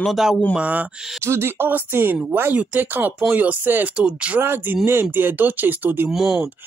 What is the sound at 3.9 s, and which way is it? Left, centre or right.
Speech, right.